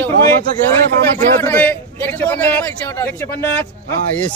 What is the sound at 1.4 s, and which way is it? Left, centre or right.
A man's voice, centre.